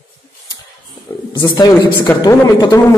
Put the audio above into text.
Заставил гипсокартоном, и потом ему